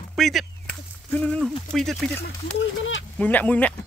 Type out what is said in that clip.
ពីរទៀតពីរទៀតពីរទៀត មួយម្នាក់ មួយម្នាក់មួយម្នាក់។